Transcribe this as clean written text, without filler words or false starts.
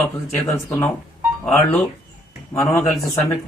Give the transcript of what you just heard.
చేయదలుచుకున్నాం. వాళ్ళు మనము కలిసి.